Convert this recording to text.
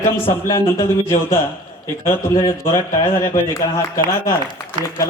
कार्यक्रम संपल्यानंतर तुम्ही जेवता, हे खरं तुमच्या जोरात टाळ्या झाल्या पाहिजे, कारण हा कलाकार म्हणजे कला.